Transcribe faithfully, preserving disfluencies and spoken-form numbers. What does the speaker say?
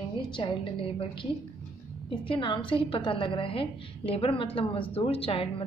Child labour की। इसके नाम से ही पता लग रहा है, लेबर मतलब मजदूर, चाइल्ड।